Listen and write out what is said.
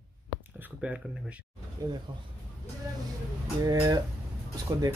उसको प्यार करने का। ये देखो, ये उसको देख।